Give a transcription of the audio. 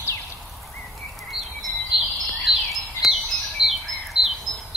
(no speech)